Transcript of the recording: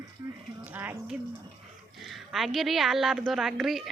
ಆಗಿದ್ದು ಆಗಿರಿ, ಅಲ್ಲಾರ್ದವ್ರು ಆಗ್ರಿ.